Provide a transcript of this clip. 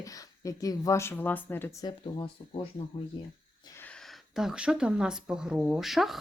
Який ваш власний рецепт у вас у кожного є. Так, що там у нас по грошах?